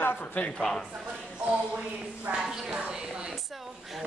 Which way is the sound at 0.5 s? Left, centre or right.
Centre.